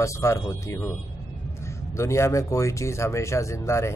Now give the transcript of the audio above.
मस्खर होती हूँ। दुनिया में कोई चीज़ हमेशा ज़िंदा।